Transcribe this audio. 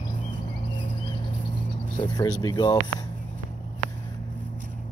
So Frisbee golf.